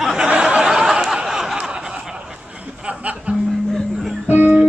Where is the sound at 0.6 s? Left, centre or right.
Centre.